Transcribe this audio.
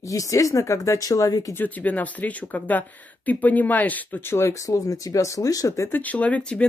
Естественно, когда человек идет тебе навстречу, когда ты понимаешь, что человек словно тебя слышит, этот человек тебе